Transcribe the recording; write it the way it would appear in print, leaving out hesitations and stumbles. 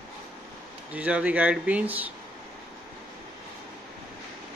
These are the guide pins.